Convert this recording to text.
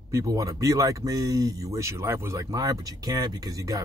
People want to be like me. You wish your life was like mine, but you can't because you got